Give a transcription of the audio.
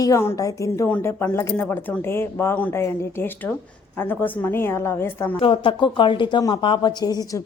ఉంటాయి, తింటూ ఉంటే పండ్ల కింద పడుతుంటే బాగుంటాయండి టేస్ట్. అందుకోసమని అలా వేస్తాము. సో తక్కువ క్వాలిటీతో మా పాప చేసి.